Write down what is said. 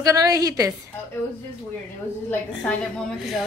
¿Qué no le dijiste? It was just weird. It was just like a silent moment because I